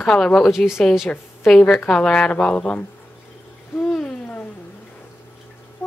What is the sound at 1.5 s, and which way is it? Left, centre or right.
A woman's voice, centre.